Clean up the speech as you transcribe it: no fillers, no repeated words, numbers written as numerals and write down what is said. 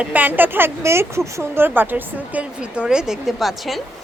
প্যান্টটা থাকবে খুব সুন্দর বাটার সিল্কের ভিতরে, দেখতে পাচ্ছেন।